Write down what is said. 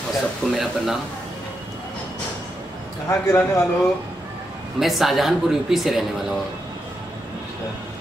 और सबको मेरा प्रणाम। कहाँ के रहने वाले हो? मैं शाहजहानपुर यूपी से रहने वाला हूँ। अच्छा।